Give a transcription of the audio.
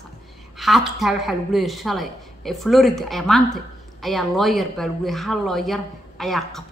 Xataa waxaa lagu leeyahay shalay Florida ayaa maanta ayaa lawyer baa lagu leeyahay, hal lawyer ayaa.